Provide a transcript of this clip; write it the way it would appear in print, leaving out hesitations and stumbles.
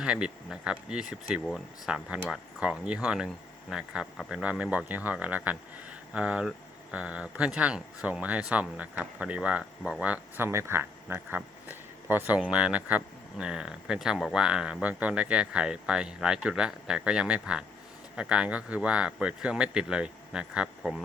ไฮบริดนะครับ 24 โวลต์ 3,000 วัตต์ของยี่ห้อหนึ่งนะครับ เอาเป็นว่าไม่บอกยี่ห้อกันแล้วกัน เพื่อนช่างส่งมาให้ซ่อมนะครับ พอดีว่าบอกว่าซ่อมไม่ผ่านนะครับ พอส่งมานะครับ เพื่อนช่างบอกว่าเบื้องต้นได้แก้ไขไปหลายจุดแล้ว แต่ก็ยังไม่ผ่าน อาการก็คือว่าเปิดเครื่องไม่ติดเลยนะครับ ผม